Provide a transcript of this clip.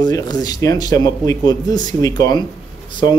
resistente, isto é uma película de silicone, são